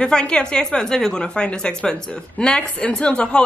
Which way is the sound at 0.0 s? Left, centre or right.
Centre.